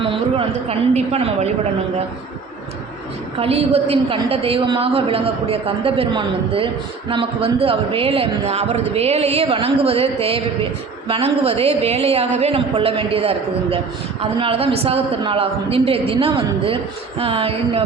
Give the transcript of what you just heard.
நம்ம முருகன் வந்து கண்டிப்பாக நம்ம வழிபடணுங்க. கலியுகத்தின் கண்ட தெய்வமாக விளங்கக்கூடிய கந்த பெருமான் வந்து நமக்கு வந்து அவரது வேலையே வணங்குவதே தேவை, வணங்குவதே வேலையாகவே நம்ம கொள்ள வேண்டியதாக இருக்குதுங்க. அதனால தான் விசாக திருநாளாகும். இன்றைய தினம் வந்து இந்த.